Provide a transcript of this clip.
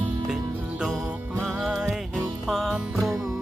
เป็นดอกไม้แห่งความร่ม